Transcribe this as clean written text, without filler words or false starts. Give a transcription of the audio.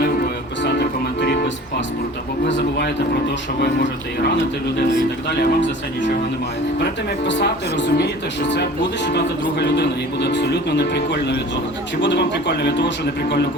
Писати коментарі без паспорта, бо ви забуваєте про те, що ви можете і ранити людину і так далі, а вам за це нічого немає. Перед тим як писати, розумієте, що це буде читати друга людина, і буде абсолютно неприкольно від того. Чи буде вам прикольно від того, що не прикольно?